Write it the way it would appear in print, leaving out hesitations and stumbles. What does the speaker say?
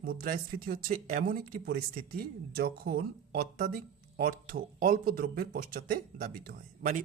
মুদ্রাস্ফীতি হচ্ছে এমন একটি পরিস্থিতি যখন অত্যাধিক অর্থ অল্প দ্রব্যের পশ্চাতে ধাবিত হয়। মানে